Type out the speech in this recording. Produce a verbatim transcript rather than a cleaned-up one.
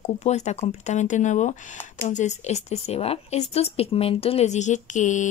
Ocupo, está completamente nuevo, entonces este se va. Estos pigmentos les dije que